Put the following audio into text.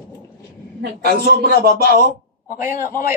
Ang sobra baba, oh. O kaya nga, mamaya.